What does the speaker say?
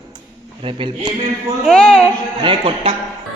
రేపు వెళ్ళి. ఏ. అరే కొట్ట.